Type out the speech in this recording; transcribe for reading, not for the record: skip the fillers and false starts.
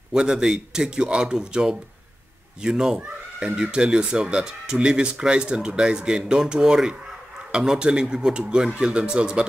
Whether they take you out of job, you know, and you tell yourself that to live is Christ and to die is gain. Don't worry. I'm not telling people to go and kill themselves, but